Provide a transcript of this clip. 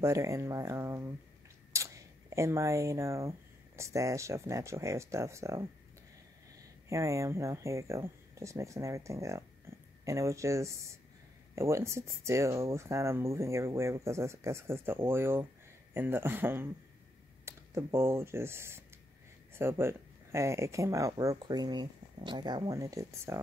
Butter in my you know, stash of natural hair stuff. So here I am. No, here you go. Just mixing everything up. And it was just, it wouldn't sit still. It was kind of moving everywhere because I guess because the oil and the bowl just so, but hey, it came out real creamy like I wanted it. So.